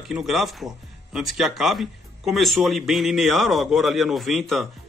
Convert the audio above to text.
Aqui no gráfico, ó, antes que acabe, começou ali bem linear, ó, agora ali a 90.